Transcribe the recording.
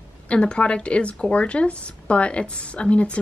And the product is gorgeous, but it's, I mean, it's